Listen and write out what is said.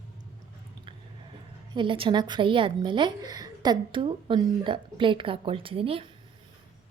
ಎಲ್ಲ ಚೆನ್ನಾಗಿ ಫ್ರೈ ಆದಮೇಲೆ ತೆಗೆದು ಒಂದು ಪ್ಲೇಟ್ಗೆ ಹಾಕ್ಕೊಳ್ತಿದ್ದೀನಿ.